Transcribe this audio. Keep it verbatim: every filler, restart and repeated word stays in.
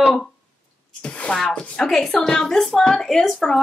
Wow. Okay, so now this one is from